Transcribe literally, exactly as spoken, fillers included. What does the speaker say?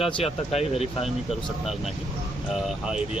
त्याची आता काही व्हेरीफाय मी करू शकणार नाही. अ, हा एरिया.